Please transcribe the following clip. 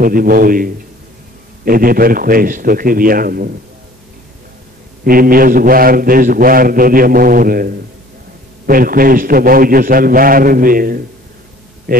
Di voi ed è per questo che vi amo. Il mio sguardo è sguardo di amore, per questo voglio salvarvi.